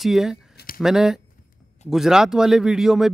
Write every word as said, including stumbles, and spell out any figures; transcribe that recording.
है। मैंने गुजरात वाले वीडियो में।